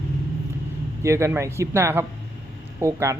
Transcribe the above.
เจอกันใหม่คลิปหน้าครับ โอกาส